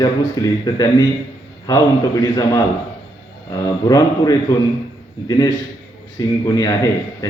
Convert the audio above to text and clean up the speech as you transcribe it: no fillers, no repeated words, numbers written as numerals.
विचारपूस केली तर त्यांनी हा उंटबिडीचा माल बुऱ्हाणपूर येथून दिनेश सिंग कोणी आहे.